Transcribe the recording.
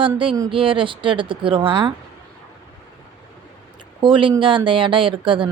வந்து இங்கேயே ரெஸ்ட் எடுத்துக்கிருவோம். கூலிங்காக அந்த இடம் இருக்கிறதுனால.